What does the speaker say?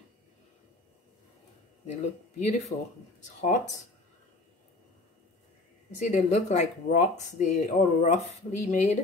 They look beautiful. It's hot. You see, they look like rocks. They all roughly made.